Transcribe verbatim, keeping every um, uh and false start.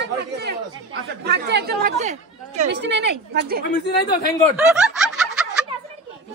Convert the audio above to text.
ভাগছে একজন, ভাগছে। মিষ্টি নাই নাই ভাগছে। মিষ্টি নাই তো, thank god.